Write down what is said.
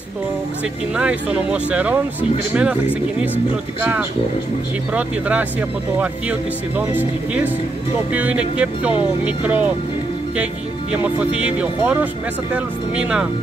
Το ξεκινάει στο νομό Σερρών, συγκεκριμένα θα ξεκινήσει πιλωτικά η πρώτη δράση από το αρχείο της ΙΔΟΜ Νικής, το οποίο είναι και πιο μικρό και έχει διαμορφωθεί ήδη ο χώρος. Μέσα τέλος του μήνα.